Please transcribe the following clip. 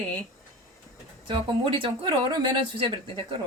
조금 물이 좀 끓어오르면은 수제비를 이제 끓어.